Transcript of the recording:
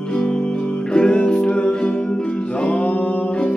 Drifters off.